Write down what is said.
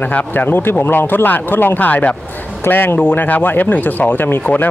นะครับจากรูปที่ผมลองทดลองถ่ายแบบแกล้งดูนะครับว่า f 1.2 จะมี ghost และ